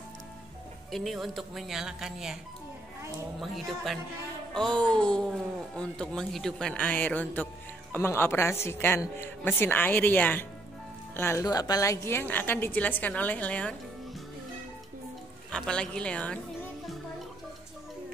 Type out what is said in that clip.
Ini untuk menyalakan ya? Oh, menghidupkan. Oh, untuk menghidupkan air, untuk mengoperasikan mesin air ya. Lalu apalagi yang akan dijelaskan oleh Leon? Apalagi Leon?